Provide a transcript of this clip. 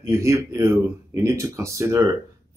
You need to consider.